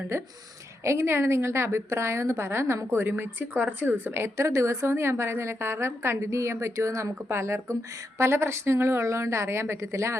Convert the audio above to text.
എങ്ങനെയാണ് നിങ്ങളുടെ അഭിപ്രായം എന്ന് പറ. നമുക്ക് ഒരുമിച്ച് കുറച്ച് ദിവസം, എത്ര ദിവസമെന്ന് ഞാൻ പറയുന്നില്ല, കാരണം കണ്ടിന്യൂ ചെയ്യാൻ പറ്റുമോ എന്ന് നമുക്ക് പലർക്കും പല പ്രശ്നങ്ങളും ഉള്ളതുകൊണ്ട് അറിയാൻ പറ്റത്തില്ല.